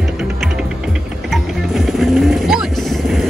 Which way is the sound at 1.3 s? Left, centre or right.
Centre.